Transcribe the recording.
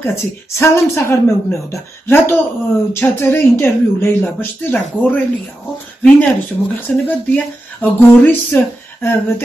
კაცი სალამს აღარ მეუბნეოდა. რატო ჩაწერე ინტერვიუ ლეილა აბაშიძე, რა გორელიაო? ვინ არისო? მოგეხსენებათ დია გორის.